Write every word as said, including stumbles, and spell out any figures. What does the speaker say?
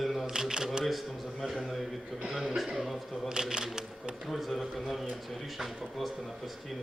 З товариством з обмеженою відповідальністю «Нафтогазрегіон». Контроль за виконанням цього рішення покласти на постійну.